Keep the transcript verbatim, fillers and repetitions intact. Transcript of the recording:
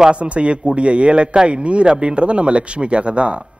வாசம் செய்யக்கூடிய ஏலக்காய் நீர் அப்படின்றது நம்ம லட்சுமிக்காக தான்.